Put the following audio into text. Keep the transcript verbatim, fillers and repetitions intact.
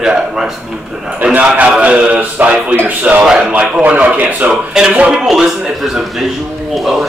It out, write something, put it out. And not have to stifle yourself Right. and like, oh no, I can't. So And the more people will listen if there's a visual element.